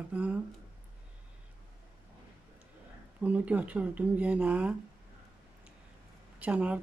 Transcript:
Bunu götürdüm yenə. Kənar.